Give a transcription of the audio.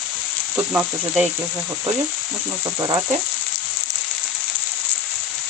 Тут у нас вже деякі вже готові, можна забирати.